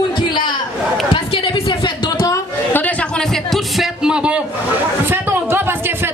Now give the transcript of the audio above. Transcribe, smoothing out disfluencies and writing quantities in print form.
Moun ki la, paske depi se fèt Dantò, nou deja konnen se tout fèt manbo. Fèt ongan paske fèt.